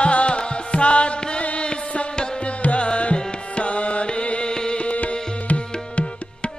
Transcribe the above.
سادھ سنگت در سارے۔